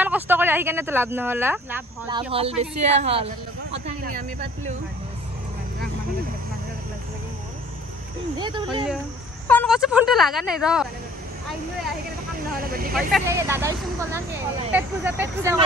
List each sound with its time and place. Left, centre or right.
0.0 s speech: centre; by 4.7 s right
8.4 s speech: centre
9.5 s speech: centre
12.6 s speech: right
13.3 s speech: centre